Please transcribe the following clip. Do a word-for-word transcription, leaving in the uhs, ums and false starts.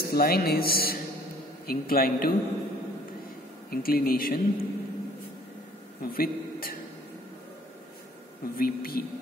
Line is inclined to inclination with V P.